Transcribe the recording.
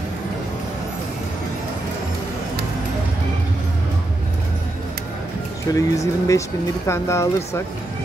Şöyle 125 binli bir tane daha alırsak.